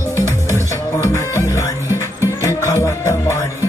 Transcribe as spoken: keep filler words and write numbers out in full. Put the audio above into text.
रजवाना की रानी, देखा पानी।